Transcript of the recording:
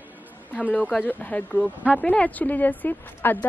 हम लोगों का जो है ग्रुप यहाँ पे ना एक्चुअली जैसे अद्दा।